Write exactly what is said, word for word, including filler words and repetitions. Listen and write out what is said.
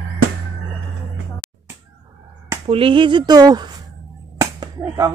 Pulihi jud to.